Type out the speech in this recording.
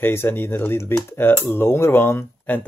Case I needed a little bit longer one. And